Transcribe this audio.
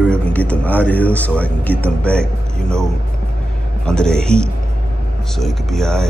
Hurry up and get them out of here so I can get them back, you know, under that heat so it could be all right.